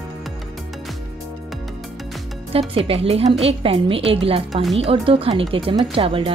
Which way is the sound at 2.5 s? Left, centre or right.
Right.